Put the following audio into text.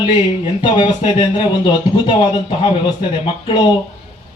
ಅಲ್ಲಿ ಎಂಥ ವ್ಯವಸ್ಥೆ ಇದೆ ಅಂದರೆ ಒಂದು ಅದ್ಭುತವಾದಂತಹ ವ್ಯವಸ್ಥೆ ಇದೆ. ಮಕ್ಕಳು.